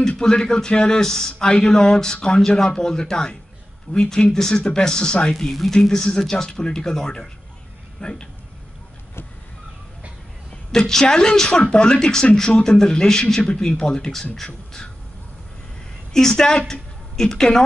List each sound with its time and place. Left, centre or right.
0.2 s speech: centre
5.3 s speech: centre
10.7 s speech: centre
16.1 s speech: centre